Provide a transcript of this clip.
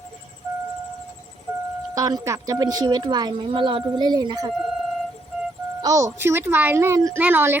ตอนกลับจะเป็นชีวิตวายไหมมารอดูได้เลยนะครับ โอ้ชีวิตวายแน่แน่นอนเลย